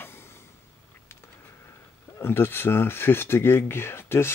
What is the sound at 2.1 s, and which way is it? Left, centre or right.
Speech, left.